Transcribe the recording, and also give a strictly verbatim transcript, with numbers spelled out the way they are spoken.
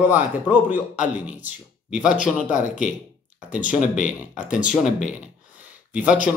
Trovate proprio all'inizio. Vi faccio notare che, attenzione bene, attenzione bene, vi faccio